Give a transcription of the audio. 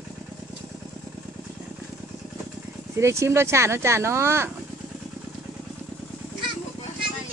สิได้ชิมรสชาติเนาะจ้าเนาะ